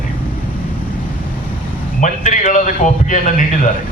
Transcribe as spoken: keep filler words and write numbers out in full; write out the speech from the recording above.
ಮಂತ್ರಿಗಳು ಅದಕ್ಕೆ ಒಪ್ಪಿಗೆಯನ್ನು ನೀಡಿದ್ದಾರೆ.